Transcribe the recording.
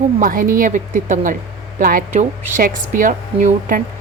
മഹനീയ വ്യക്തിത്വങ്ങൾ Plato, Shakespeare, Newton,